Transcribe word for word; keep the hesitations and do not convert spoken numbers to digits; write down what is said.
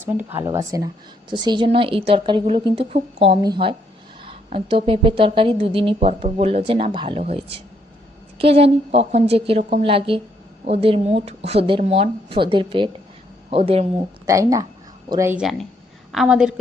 Husband ভালোবাসে না, তো সেই জন্য এই তরকারিগুলো কিন্তু খুব কমই হয়। তো পেঁপের তরকারি দুদিনই পরপর বললো যে না ভালো হয়েছে। কে জানি কখন যে কীরকম লাগে, ওদের মুড, ওদের মন, ওদের পেট, ওদের মুখ, তাই না? ওরাই জানে। আমাদের।